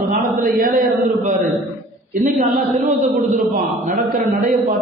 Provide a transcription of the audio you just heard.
ஒரு காலத்தில் ஏழையா இருந்திருப்பாரு, இன்னைக்கு அல்லாஹ் செல்வத்தை கொடுத்துருப்பான். நடக்கிற நடையை.